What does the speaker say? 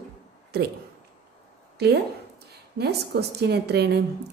3. Clear? Next question എത്രയാണ്?